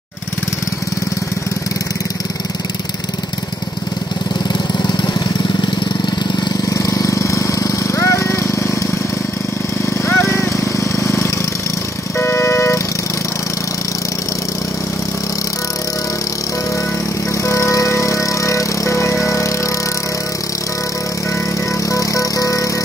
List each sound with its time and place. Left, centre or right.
4.7 s vehicle: left
6.7 s vehicle: left
10.0 s a sound: left
12.2 s music: left
17.5 s music: left
21.9 s music: left